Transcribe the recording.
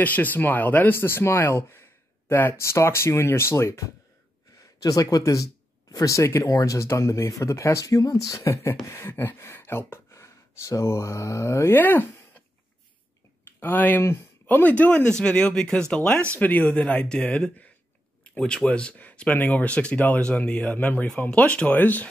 Vicious smile. That is the smile that stalks you in your sleep. Just like what this Forsaken Orange has done to me for the past few months. Help. So, yeah. I'm only doing this video because the last video that I did, which was spending over $60 on the memory foam plush toys.